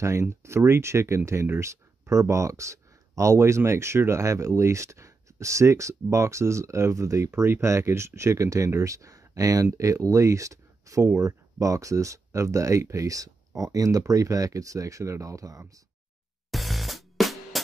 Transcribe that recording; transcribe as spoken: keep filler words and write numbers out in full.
Contain three chicken tenders per box. Always make sure to have at least six boxes of the pre-packaged chicken tenders and at least four boxes of the eight piece in the pre-packaged section at all times.